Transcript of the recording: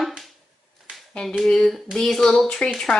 And do these little tree trunks.